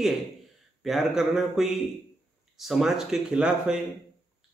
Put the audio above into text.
है, प्यार करना कोई समाज के खिलाफ है।